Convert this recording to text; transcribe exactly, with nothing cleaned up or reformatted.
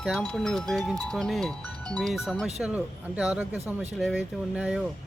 క్యాంపుని ఉపయోగించుకొని మీ సమస్యలు, అంటే ఆరోగ్య సమస్యలు ఏవైతే ఉన్నాయో.